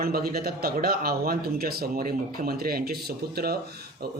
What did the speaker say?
आपण बघितलं तर तगडं आव्हान तुमच्या समोर आहे. मुख्यमंत्री यांचे सुपुत्र.